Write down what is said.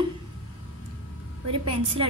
ഒരു പെൻസിൽ.